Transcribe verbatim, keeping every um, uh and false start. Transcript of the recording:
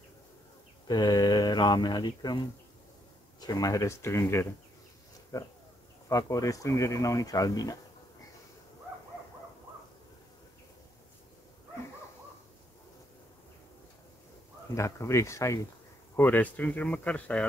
Pe rame, adică ce mai restrângere. Fac o restrângere, n-au nici albine. Dacă vrei să ai o restrângere, măcar să ai.